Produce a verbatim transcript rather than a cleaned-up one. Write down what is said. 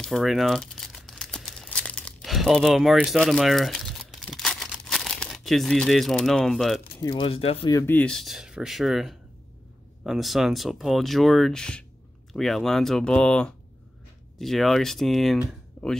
For right now. Although Amar'e Stoudemire, kids these days won't know him, but he was definitely a beast for sure on the Suns. So Paul George, we got Lonzo Ball, D J Augustin, O G.